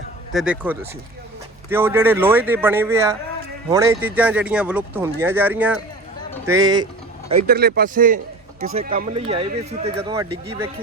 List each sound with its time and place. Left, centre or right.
0.3 s speech: centre
7.4 s a man's voice: right